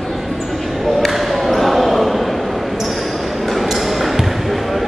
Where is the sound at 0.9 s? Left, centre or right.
Centre.